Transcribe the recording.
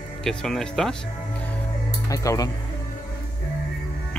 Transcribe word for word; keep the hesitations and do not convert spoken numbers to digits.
Que son estas. Ay, cabrón.